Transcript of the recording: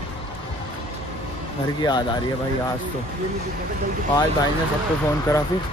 घर की याद आ रही है भाई आज तो। आज भाई ने सबको फ़ोन करा फिर।